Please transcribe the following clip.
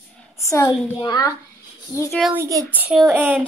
So yeah, he's really good too. And